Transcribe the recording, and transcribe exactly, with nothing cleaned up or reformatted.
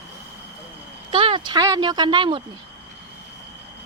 ก็ใช้อันเดียวกันได้หมดนี่